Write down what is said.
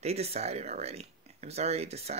They decided already. It was already decided.